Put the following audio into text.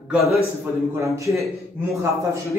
Gotta استفاده می‌کنم که مخفف شده.